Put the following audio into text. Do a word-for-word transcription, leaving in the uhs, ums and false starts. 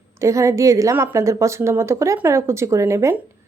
তো এখানে দিয়ে দিলাম, আপনাদের পছন্দ মতো করে আপনারা কুচি করে নেবেন।